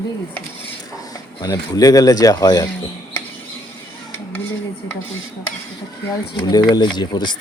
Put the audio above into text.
মানে ভুলে গেলে যা হয় আর কি, ভুলে গেছি এটা পরিষ্কার করতে, এটা খেয়াল ছিল। ভুলে গেলে যে পরিস্থিতি।